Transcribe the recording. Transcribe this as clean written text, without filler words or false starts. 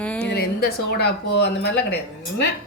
இதில் எந்த சோடாப்போ அந்த மாதிரிலாம் கிடையாது.